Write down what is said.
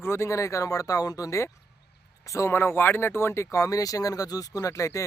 గ్రోతింగ్ అనేది కనబడతా ఉంటుంది. సో మనం వాడినటువంటి కాంబినేషన్ కనుక చూసుకున్నట్లయితే.